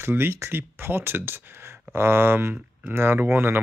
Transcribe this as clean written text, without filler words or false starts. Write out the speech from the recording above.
Completely potted. Now the one that I'm